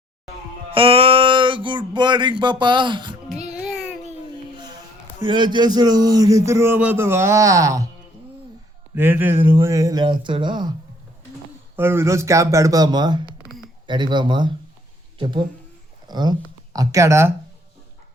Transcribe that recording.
Good morning పాపా. ఏం చేస్తున్నావు? నిద్రపోతావా? నేను నిద్రపోయి లేస్తాడా? మనం ఈరోజు క్యాంప్ ఎడిపోదామా? ఎడిపోదామా చెప్పు. అక్కాడా?